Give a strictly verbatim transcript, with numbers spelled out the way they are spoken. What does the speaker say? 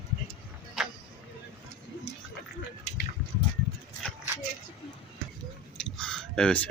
Evet.